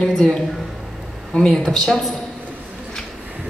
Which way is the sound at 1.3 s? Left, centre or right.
Centre.